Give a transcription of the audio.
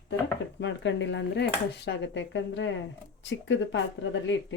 ಥರ ಕಟ್ ಮಾಡ್ಕೊಂಡಿಲ್ಲ ಅಂದರೆ ಕಷ್ಟ ಆಗುತ್ತೆ, ಯಾಕಂದರೆ ಚಿಕ್ಕದು ಪಾತ್ರದಲ್ಲಿ.